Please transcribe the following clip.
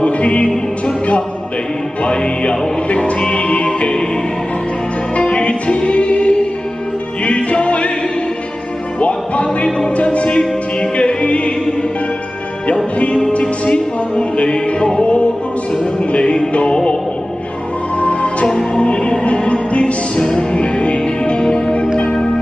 獻出給你唯有的知己。如痴如醉，還盼你懂珍惜自己。有天即使分離，我都想你講，真的想你。